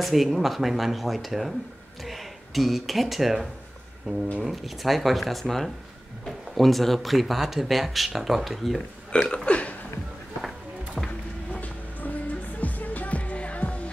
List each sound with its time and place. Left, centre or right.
0.0 s speech: centre
9.3 s burping: left
11.0 s music: centre
11.6 s music: left